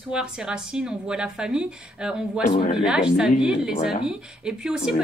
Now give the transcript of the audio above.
Ses racines, on voit la famille, on voit son Ouais, les village, sa ville, les amis, voilà. amis, et puis aussi.